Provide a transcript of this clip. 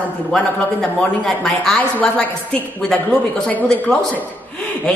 Until 1 o'clock in the morning, my eyes was like a stick with a glue because I couldn't close it.